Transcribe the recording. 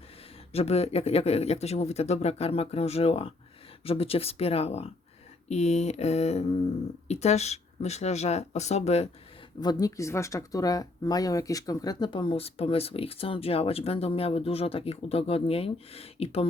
Żeby, jak to się mówi, ta dobra karma krążyła, żeby cię wspierała. I też myślę, że osoby, wodniki zwłaszcza, które mają jakieś konkretne pomysły i chcą działać, będą miały dużo takich udogodnień i